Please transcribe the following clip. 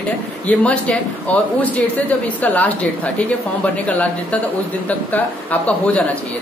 है, ये मस्ट है। और उस डेट से जब इसका लास्ट डेट था, ठीक है, फॉर्म भरने का लास्ट डेट था, तो उस दिन तक का आपका हो जाना चाहिए।